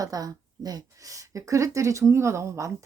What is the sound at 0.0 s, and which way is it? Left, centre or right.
Speech, right.